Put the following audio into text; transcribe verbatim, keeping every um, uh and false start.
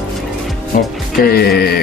Oke.